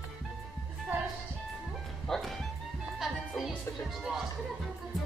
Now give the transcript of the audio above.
Zaraz. Tak? A ten.